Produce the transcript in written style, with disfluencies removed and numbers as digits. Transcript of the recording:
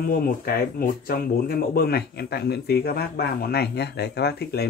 Mua một trong bốn cái mẫu bơm này, em tặng miễn phí các bác ba món này nhé. Đấy, các bác thích lấy.